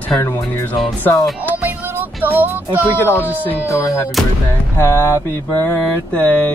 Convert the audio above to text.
Turned 1 years old. So, oh, my little Dodo. If we could all just sing Thor happy birthday. Happy birthday.